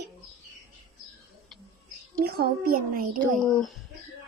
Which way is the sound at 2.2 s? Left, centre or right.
Right.